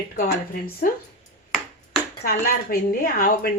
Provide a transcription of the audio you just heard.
పెట్టుకోవాలి ఫ్రెండ్స్. చల్లారిపోయింది ఆవపిండి.